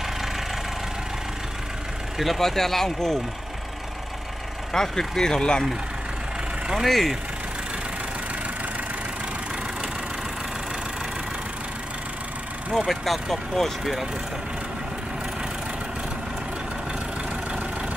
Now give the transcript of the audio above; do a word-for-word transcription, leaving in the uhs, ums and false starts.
Kylläpä täällä on kuuma. kaksikymmentäviisi on lämmin. No niin. Nuo pitää ottaa pois vielä tuosta.